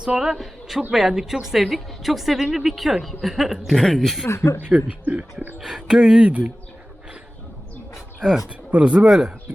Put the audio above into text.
Sonra çok beğendik, çok sevdik. Çok sevimli bir köy. Köy. Köy iyiydi. Evet, burası böyle.